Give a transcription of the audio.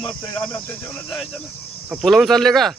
मस्त आहे. आम्ही आता जेवणात जायचं ना. पुलावून चालले का?